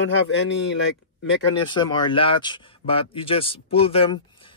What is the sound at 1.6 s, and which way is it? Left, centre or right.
Speech, centre.